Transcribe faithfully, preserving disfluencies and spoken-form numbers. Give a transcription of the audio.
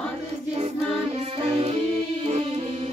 Ты здесь с нами стоишь.